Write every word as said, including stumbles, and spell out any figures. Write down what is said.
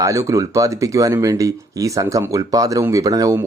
താലൂക്കിൽ ഉൽപ്പാദിപ്പിക്കുവാനും വേണ്ടി ഈ സംഘം ഉൽപ്പാദനവും വിപണനവും.